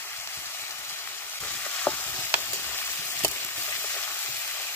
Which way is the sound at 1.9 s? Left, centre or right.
Left.